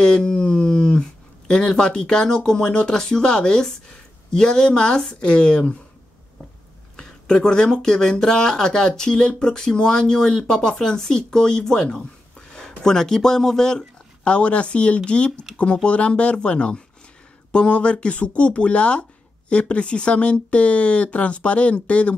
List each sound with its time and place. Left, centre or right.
0.0 s speech: centre
7.0 s speech: centre